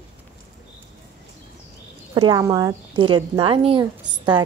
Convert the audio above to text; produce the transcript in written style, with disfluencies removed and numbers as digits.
Прямо перед нами.